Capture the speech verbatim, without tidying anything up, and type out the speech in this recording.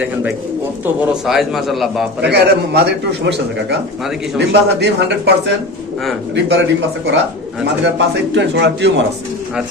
দেখেন ভাই কত বড় সাইজ মাশাআল্লাহ, বাপ রে। কাকা, এটা মাদের একটু সমস্যা আছে কাকা। মাদি কি সমস্যা? ডিম বাচ্চা, ডিম হান্ড্রেড পার্সেন্ট। হ্যাঁ। ডিম পারে, ডিম বাচ্চা করা। আচ্ছা। মাদিটার পাশে একটু সোনা টিউমার আছে। আচ্ছা।